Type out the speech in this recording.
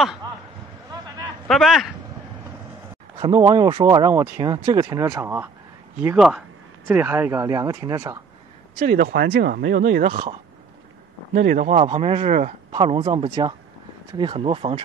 拜拜。很多网友说让我停这个停车场啊，一个，这里还有一个，两个停车场。这里的环境啊，没有那里的好。那里的话，旁边是帕隆藏布江，这里很多房车。